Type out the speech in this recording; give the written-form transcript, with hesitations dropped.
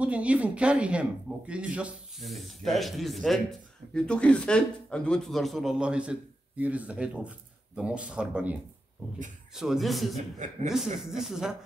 Couldn't even carry him. Okay, he just stashed his head. He took his head and went to the Rasulullah. He said, "Here is the head of the most Kharbanin." Okay, so this is how.